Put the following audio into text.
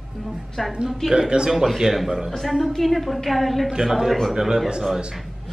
No, o sea, no tiene... Que ha sido un cualquiera, en verdad. O sea, no tiene por qué haberle pasado Que no tiene por qué haberle pasado eso.